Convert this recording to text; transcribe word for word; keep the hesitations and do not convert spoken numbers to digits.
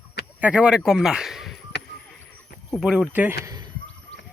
একেবারে কম না উপরে উঠতে।